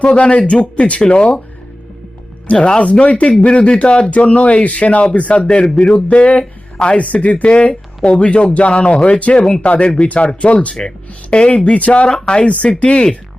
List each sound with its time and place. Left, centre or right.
0.0 s speech: left
0.9 s speech: left
2.6 s speech: left
4.6 s speech: left
5.4 s speech: left
6.1 s speech: left
12.2 s speech: left